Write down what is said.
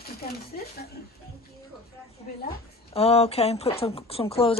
You can sit. Relax. Okay, put some clothes.